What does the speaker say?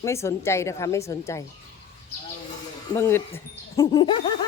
ไม่สนใจนะคะ ไม่สนใจ บังงึด